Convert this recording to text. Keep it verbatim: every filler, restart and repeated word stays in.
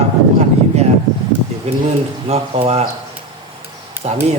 ว่าหันนี้แม่สิเป็นหมื่นเนาะเพราะว่า สามี